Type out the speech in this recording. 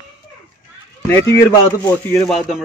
Negative ഈ ഒരു ഭാഗത്ത്, പോസിറ്റീവ് ഈ ഒരു ഭാഗത്ത് നമ്മൾ.